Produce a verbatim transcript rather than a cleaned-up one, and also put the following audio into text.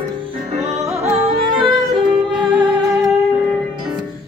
Oh, in other words.